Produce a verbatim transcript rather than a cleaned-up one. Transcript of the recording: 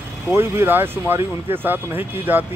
कोई भी राय शुमारी उनके साथ नहीं की जाती।